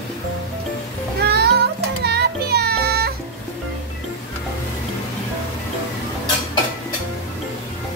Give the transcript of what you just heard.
No, tilapia!